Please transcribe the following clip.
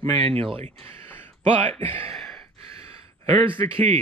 manually. But there's the key.